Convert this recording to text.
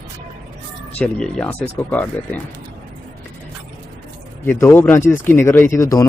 चलिए यहाँ से इसको काट देते हैं। ये दो ब्रांचेस इसकी निकल रही थी तो दोनों।